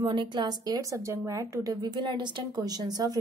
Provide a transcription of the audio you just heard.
Morning class 8 subject math. Today we will understand questions of